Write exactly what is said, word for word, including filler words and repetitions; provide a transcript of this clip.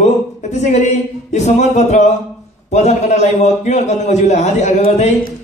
र त्यसै गरी यो सम्मान पत्र प्रदान गर्नलाई म किरण कन्दङ्गज्यूलाई हार्दिक आग्रह गर्दै।